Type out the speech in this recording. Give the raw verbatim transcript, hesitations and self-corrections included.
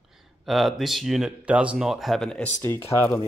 Uh, this unit does not have an S D card on the